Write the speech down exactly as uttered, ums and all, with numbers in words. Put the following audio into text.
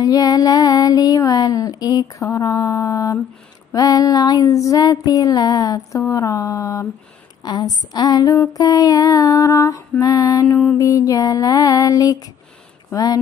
Jalali wal ikram wal izzati la turam. As'aluka ya Rahmanu bijalalik.